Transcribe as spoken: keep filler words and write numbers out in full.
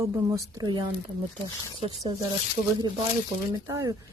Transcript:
Робимо з трояндами теж. Це все зараз повигрібаю, повимітаю.